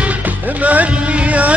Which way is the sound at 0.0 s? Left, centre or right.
Right.